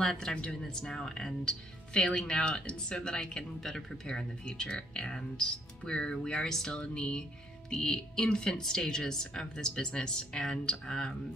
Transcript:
Glad that I'm doing this now and failing now, and so that I can better prepare in the future. And we are still in the infant stages of this business, and